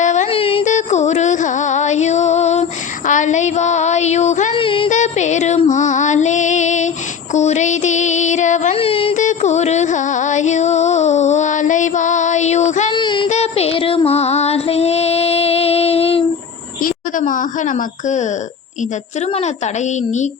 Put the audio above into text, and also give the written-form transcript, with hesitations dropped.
வந்து குறுகாயோ அலைவாயுகந்த பெருமாளே, குறை தீர வந்து குறுகாயோ அலைவாயுகந்த பெருமாளே. விதமாக நமக்கு இந்த திருமண தடையை.